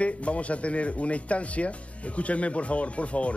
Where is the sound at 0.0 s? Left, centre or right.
Left.